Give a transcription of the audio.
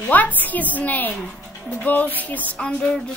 What's his name? The boss is under the